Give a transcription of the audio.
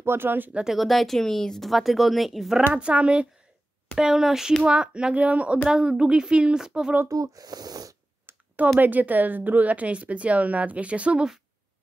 Odpocząć, dlatego dajcie mi z 2 tygodnie i wracamy. Pełna siła, nagrywamy od razu długi film z powrotu. To będzie też druga część specjalna na 200 subów.